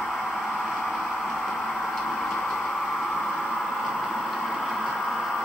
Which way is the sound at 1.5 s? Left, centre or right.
Left.